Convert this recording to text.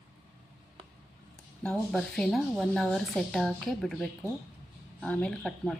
ನಾವು ಬರ್ಫಿನ 1 hour set ಆಗೋಕ್ಕೆ ಬಿಡಬೇಕು. ಆಮೇಲೆ ಕಟ್.